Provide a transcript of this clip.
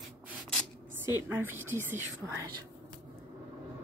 Seht mal, wie die sich freut.